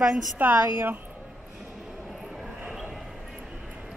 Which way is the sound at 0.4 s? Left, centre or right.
Right.